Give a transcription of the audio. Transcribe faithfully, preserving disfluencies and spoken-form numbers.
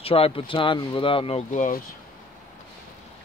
Try batoning without no gloves.